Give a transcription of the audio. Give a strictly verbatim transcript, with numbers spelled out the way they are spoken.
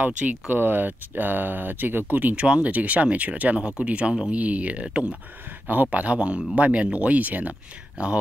到这个呃这个固定桩的这个下面去了，这样的话固定桩容易动嘛。然后把它往外面挪一些呢，然后。